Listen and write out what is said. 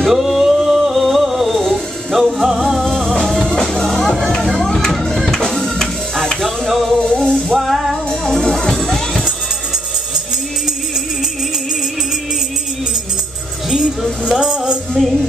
No, no harm. I don't know why Jesus loves me.